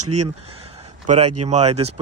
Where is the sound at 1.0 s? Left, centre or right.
Centre.